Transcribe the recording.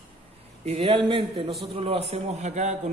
Idealmente nosotros lo hacemos acá con